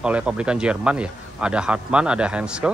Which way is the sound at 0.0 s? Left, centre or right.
Centre.